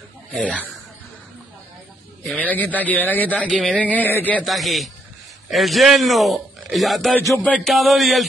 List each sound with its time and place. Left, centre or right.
0.3 s speech: centre
2.2 s a man's voice: centre
3.4 s a man's voice: centre
4.5 s a man's voice: centre